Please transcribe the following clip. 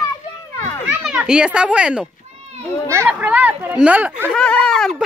Y está bueno. No lo he probado, pero... No.